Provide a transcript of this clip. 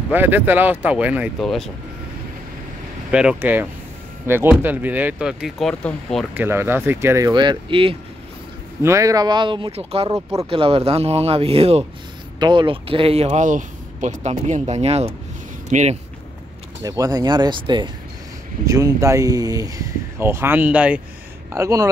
De este lado está buena y todo eso. Espero que les guste el videito aquí corto, porque la verdad sí quiere llover. Y no he grabado muchos carros porque la verdad no han habido. Todos los que he llevado pues están bien dañados. Miren, les voy a enseñar este Hyundai o Hyundai. Algunos